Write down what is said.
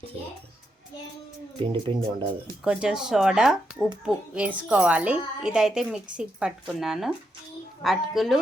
పిండి పిండి ఉండదు. కొంచెం సోడా, ఉప్పు వేసుకోవాలి. ఇదైతే మిక్సీకి పట్టుకున్నాను. అటుకులు.